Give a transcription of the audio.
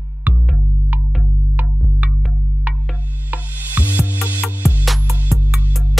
(no speech)